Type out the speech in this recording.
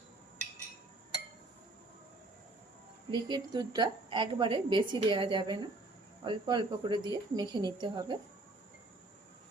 Liquid দুধটা একবারে বেশি দেওয়া যাবে না, অল্প অল্প করে দিয়ে মেখে নিতে হবে।